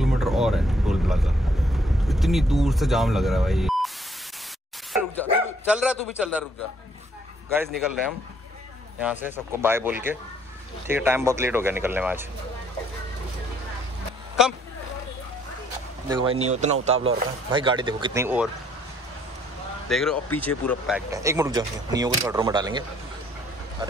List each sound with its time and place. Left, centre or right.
0.0 s a sound: centre
2.0 s speech: centre
4.9 s bow-wow: centre
9.0 s speech: centre
16.3 s speech: centre
19.9 s speech: centre